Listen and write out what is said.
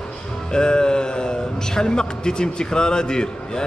Mecḥal ma qeddit im tikrar adir.